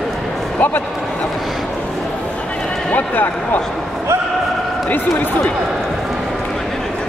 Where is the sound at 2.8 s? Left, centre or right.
Left.